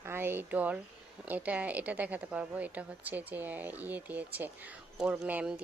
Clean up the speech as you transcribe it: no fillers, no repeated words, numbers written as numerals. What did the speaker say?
আর এই ডল, এটা এটা দেখাতে পারবো। এটা হচ্ছে যে ইয়ে দিয়েছে, ওর ম্যাম।